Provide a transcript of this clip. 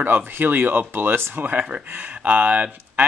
Of Heliopolis, whatever.